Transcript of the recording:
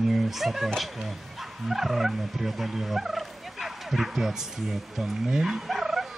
Собачка неправильно преодолела препятствие тоннель.